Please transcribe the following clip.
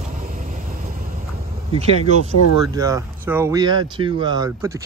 You can't go forward, so we had to put the